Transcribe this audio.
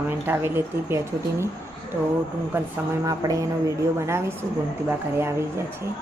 Comment આવેલી હતી પેચોટીની, તો ટૂંક જ સમયમાં આપણે એનો વિડીયો બનાવીશું. ગોમતીબા ઘરે આવી ગયા છે.